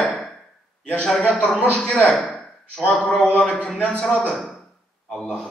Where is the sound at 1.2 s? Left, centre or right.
Left.